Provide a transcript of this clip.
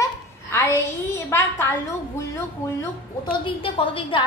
আর এই এবার কাল্লু গুল্লু কুল্লু কত দিক দিয়ে কত দিক দিয়ে।